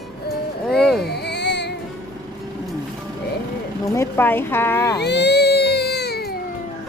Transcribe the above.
เออ หนูไม่ไปค่ะ